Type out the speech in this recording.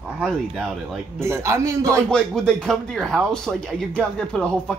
I highly doubt it. Like, I mean, like, would they come to your house? Like, you're gonna put a whole fucking